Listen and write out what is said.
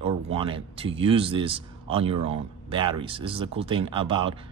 Or wanted to use this on your own batteries. This is the cool thing about